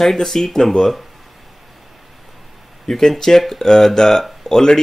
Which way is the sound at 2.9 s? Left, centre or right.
Centre.